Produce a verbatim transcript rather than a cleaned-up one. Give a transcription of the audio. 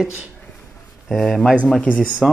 É mais uma aquisição.